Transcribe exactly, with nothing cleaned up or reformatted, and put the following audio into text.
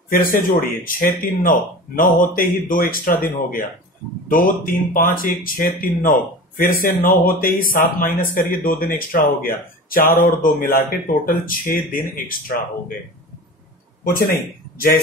फिर से जोड़िए, छह तीन नौ, नौ होते ही दो एक्स्ट्रा दिन हो गया, दो तीन पांच एक छह तीन नौ, फिर से नौ होते ही सात माइनस करिए, दो दिन एक्स्ट्रा हो गया, चार और दो मिला के टोटल छह दिन एक्स्ट्रा हो गए। कुछ नहीं, जैसे।